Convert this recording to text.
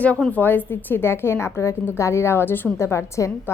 যখন ভয়েস দিচ্ছি দেখেন আপনারা কিন্তু গাড়ির আওয়াজও শুনতে পারছেন। তো।